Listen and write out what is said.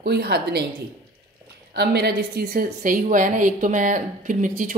कोई हद नहीं थी। अब मेरा जिस चीज़ से सही हुआ है ना, एक तो मैं फिर मिर्ची।